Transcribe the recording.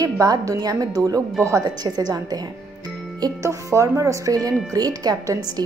ये बात दुनिया में दो लोग बहुत अच्छे से जानते हैं। एक तो former Australian great captain Steve.